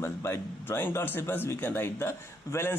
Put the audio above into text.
By drawing dot symbols we can write the valence.